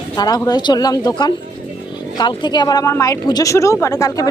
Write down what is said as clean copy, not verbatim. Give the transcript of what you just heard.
তাড়াহুড়োয় চললাম দোকান। কাল থেকে আবার আমার মায়ের পুজো শুরু, মানে কালকে।